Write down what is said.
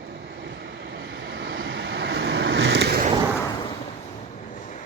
(no speech)